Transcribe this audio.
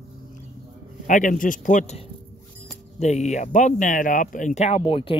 I can just put the bug net up and cowboy